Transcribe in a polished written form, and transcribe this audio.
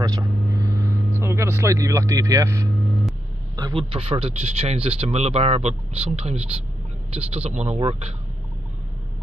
Pressure. So we've got a slightly blocked DPF. I would prefer to just change this to millibar, but sometimes it just doesn't want to work.